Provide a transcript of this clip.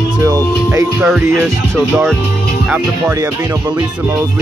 Till 8:30-ish, till dark. After party at Vino Bellissimo's. We